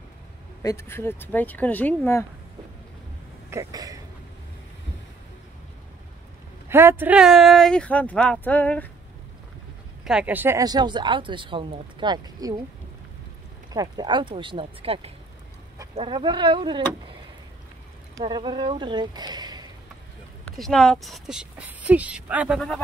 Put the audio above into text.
Ik weet niet of jullie het een beetje kunnen zien, maar kijk. Het regent water. Kijk, en zelfs de auto is gewoon nat. Kijk, eeuw. Kijk, de auto is nat. Kijk. Daar hebben we Roderick. Daar hebben we Roderick. Het is nat. Het is vies.